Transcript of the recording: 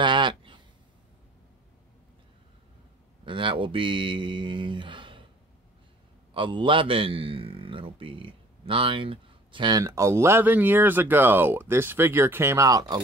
That. And that will be 11. That'll be 9, 10, 11 years ago. This figure came out.